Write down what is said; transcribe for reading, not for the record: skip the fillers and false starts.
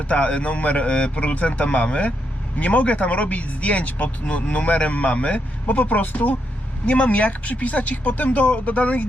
Numer producenta mamy. Nie mogę tam robić zdjęć pod numerem mamy, bo po prostu nie mam jak przypisać ich potem do danych.